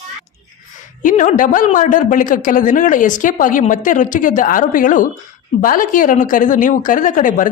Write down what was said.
ಇನ್ನು double murder ಬಳಿಕ ಕೆಲ ದಿನಗಳ ಎಸ್ಕೇಪ್ ಆಗಿ ಮತ್ತೆ ರೊಚ್ಚಿಗೆದ್ದ ಆರೋಪಿಗಳು ಬಾಲಕಿಯರನ್ನು ಕರೆದು ನೀವು ಕರೆದ ಕಡೆ.